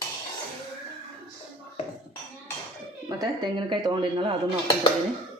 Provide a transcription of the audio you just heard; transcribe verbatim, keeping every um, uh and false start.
ಮತ್ತು ತೆಂಗಿನಕಾಯಿ ತೊಗೊಂಡಿದ್ನಲ್ಲ, ಅದನ್ನು ಹಾಕ್ಕೊತಾ ಇದ್ದೀನಿ.